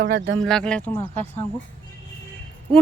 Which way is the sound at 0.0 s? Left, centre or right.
Right.